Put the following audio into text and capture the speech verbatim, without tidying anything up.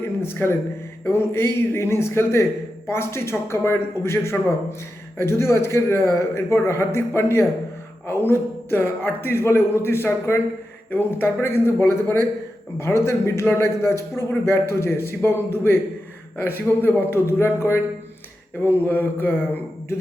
Innings খেলেন এবং এই ইনিংস খেলতে পাঁচটি ছক্কা মারেন অভিষেক শর্মা। যদিও আজকের এরপর হার্দিক পান্ডিয়া উন আটত্রিশ বলে উনত্রিশ রান করেন এবং তারপরে কিন্তু বলা যেতে পারে ভারতের মিডল অর্ডার কিন্তু আজ পুরোপুরি ব্যর্থ হয়েছে। শিবম দুবে শিবম দুবে মাত্র দু রান করেন এবং যদি।